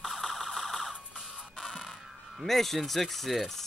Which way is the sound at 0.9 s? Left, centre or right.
Right.